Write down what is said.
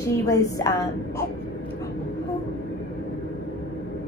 She was,